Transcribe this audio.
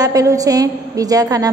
આપેલું છે, બીજા ખાનામાં.